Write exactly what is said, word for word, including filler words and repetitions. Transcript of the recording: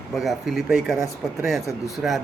बघा, फिलिपाईकरास पत्र याचा दुसरा.